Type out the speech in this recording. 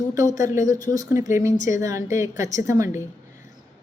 Suit అవుతారో లేదో చూసుకుని ప్రేమించేదా అంటే ఖచ్చితమండి.